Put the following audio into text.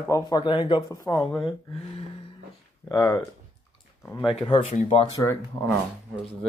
I'll fucking hang up the phone, man. Alright. I'll make it hurt for you, BoxRec. Hold on. Where's the video?